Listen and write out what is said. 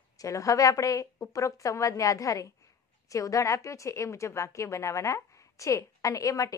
ચલો, હવે આપણે ઉપરોક્ત સંવાદને આધારે જે ઉદાહરણ આપ્યું છે એ મુજબ વાક્ય બનાવવાના છે અને એ માટે.